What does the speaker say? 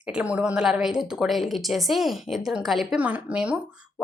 ఇట్లా 365 ఎత్తు కూడా వెలిగించేసి ఇద్దరం కలిపి మేము.